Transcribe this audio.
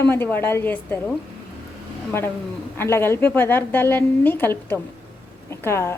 మంది వడాలు చేస్తారు. మనం అందులో కలిపే పదార్థాలన్నీ కలుపుతాం.